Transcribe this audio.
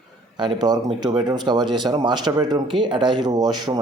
And ఇప్పటివరకు మీకు 2 bedrooms cover చేశాను. మాస్టర్ బెడ్రూమ్కి అటాచ్డ్ వాష్రూమ్.